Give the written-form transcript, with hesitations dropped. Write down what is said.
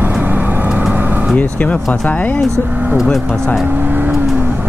ये इसके में फंसा है या इसे? ओ भाई फंसा है।